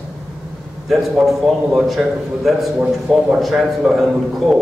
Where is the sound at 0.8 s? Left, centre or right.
Centre.